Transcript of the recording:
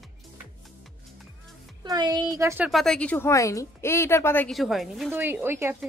না, এই গাছটার পাতায় কিছু হয়নি, এইটার পাতায় কিছু হয়নি, কিন্তু ওই।